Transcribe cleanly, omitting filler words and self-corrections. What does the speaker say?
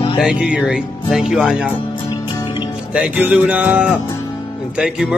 Thank you, Yuri. Thank you, Anya. Thank you, Luna. And thank you,